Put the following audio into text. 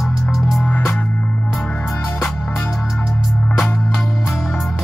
(no speech)